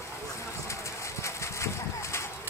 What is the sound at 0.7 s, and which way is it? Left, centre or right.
Bird, left.